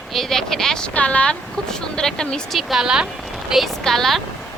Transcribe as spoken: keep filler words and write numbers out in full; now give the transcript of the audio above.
এই দেখেন ash colour, খুব সুন্দর একটা মিষ্টি colour, base colour.